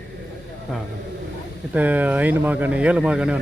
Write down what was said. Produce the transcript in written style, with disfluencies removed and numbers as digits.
ಹಾಂ, ಇತ್ತೆ 5 ಮಾಗಣೆ 7 ಮಾಗಣೆ.